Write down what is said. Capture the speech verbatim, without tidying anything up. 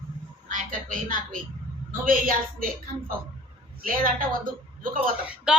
మా అక్కకి వెయ్యి, నాకు వెయ్యి, నువ్వే ఇయ్యాల్సిందే కన్ఫర్మ్. లేదంటే వద్దు, దూకపోతాం.